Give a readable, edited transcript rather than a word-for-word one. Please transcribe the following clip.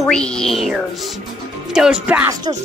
3 years. Those bastards.